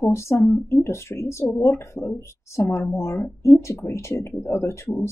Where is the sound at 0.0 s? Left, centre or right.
Left.